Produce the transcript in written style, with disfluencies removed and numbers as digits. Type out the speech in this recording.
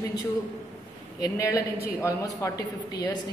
ఇంచుమించు ఎన్నేళ్ల నుంచి almost 40-50 years.